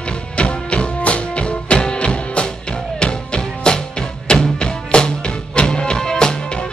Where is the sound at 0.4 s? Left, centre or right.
Left.